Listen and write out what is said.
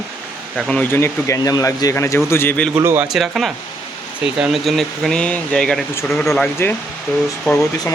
এখন ওই জন্যই একটু গ্যাঞ্জাম লাগছে এখানে, যেহেতু জেবেলগুলো আছে রাখা না, সেই কারণের জন্য একটুখানি জায়গাটা একটু ছোটো ছোটো লাগছে। তো পরবর্তী সময়।